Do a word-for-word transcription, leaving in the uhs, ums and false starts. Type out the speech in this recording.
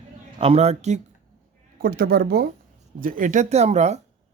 আমরা কি করতে পারবো যে এটাতে আমরা।